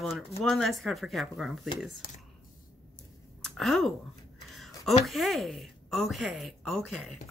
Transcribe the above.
One last card for Capricorn, please. Oh, okay.